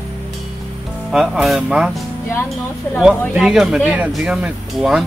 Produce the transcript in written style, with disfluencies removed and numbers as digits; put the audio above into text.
Además, ya no se la voy a vender. Dígame cuánto.